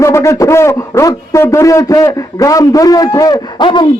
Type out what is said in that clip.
ছিল, রক্ত জড়িয়েছে, গ্রাম জড়িয়েছে এবং।